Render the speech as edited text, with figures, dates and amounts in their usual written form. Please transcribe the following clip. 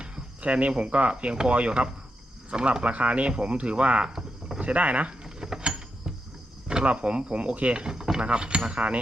แค่นี้ผมก็เพียงพออยู่ครับสำหรับราคานี้ผมถือว่าใช้ได้นะ สำหรับผมผมโอเคนะครับ ราคานี้